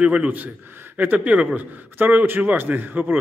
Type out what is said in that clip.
Революции. Это первый вопрос. Второй очень важный вопрос.